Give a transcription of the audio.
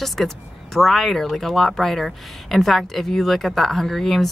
Just gets brighter, like a lot brighter. In fact, if you look at that Hunger Games